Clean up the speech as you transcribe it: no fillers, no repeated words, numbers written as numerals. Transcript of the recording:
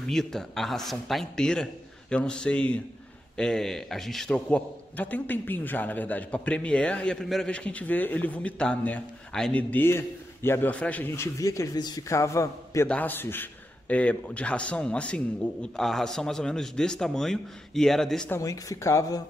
Vomita, a ração tá inteira. Eu não sei, a gente trocou, já tem um tempinho já, na verdade, para Premier, e é a primeira vez que a gente vê ele vomitar, né? A ND e a Biofresh, a gente via que às vezes ficava pedaços de ração, assim, a ração mais ou menos desse tamanho, e era desse tamanho que ficava.